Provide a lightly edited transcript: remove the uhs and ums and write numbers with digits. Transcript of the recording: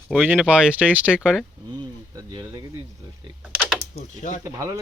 ওই জন্য পা স্ট্রাইক স্ট্রাইক করে। তা ঝেড়ে রেখে দিয়েছি তো স্টেক। ভালো।